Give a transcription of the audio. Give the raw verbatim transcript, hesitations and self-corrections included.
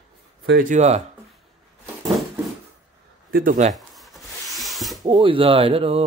Phê chưa? Tiếp tục này. Ôi giời đất ơi.